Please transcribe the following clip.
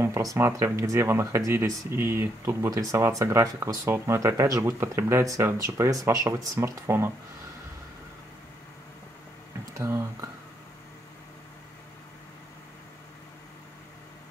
Просматривать, где вы находились, и тут будет рисоваться график высот. Но это опять же будет потреблять GPS вашего смартфона. Так.